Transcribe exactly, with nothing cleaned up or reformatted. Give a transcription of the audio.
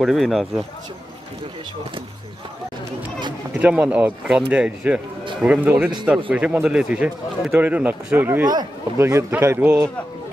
কৰিবি না আছো। এতিয়া মান গ্ৰাউণ্ড আহিছে, প্ৰগ্ৰামটো অলৰেডি ষ্টাৰ্ট কৰিছে, মই লেট হৈছে। ভিতৰেতো নাকছে হ'লেও আপোনালোকে দেখাই দিব।